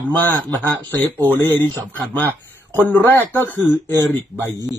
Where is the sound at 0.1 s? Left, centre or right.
Left.